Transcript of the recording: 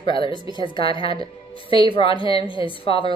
Brothers because God had favor on him. His father